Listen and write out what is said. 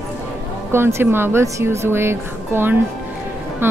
कौन से marbles use हुए, कौन।